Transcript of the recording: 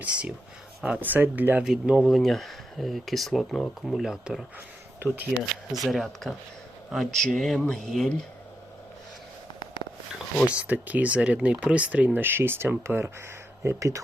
Сів. А це для відновлення кислотного акумулятора. Тут є зарядка AGM, гель. Ось такий зарядний пристрій на 6 ампер.